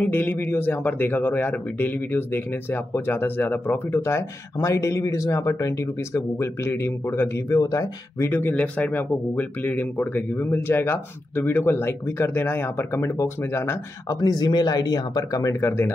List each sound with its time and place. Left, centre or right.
0.0 s a man's voice: left
8.3 s a man's voice: left
14.0 s speech: left